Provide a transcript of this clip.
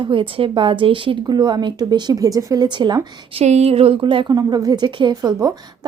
হয়েছে বা যেই শিটগুলো আমি একটু বেশি ভেজে ফেলেছিলাম সেই রোলগুলো এখন আমরা ভেজে খেয়ে ফেলবো। তো।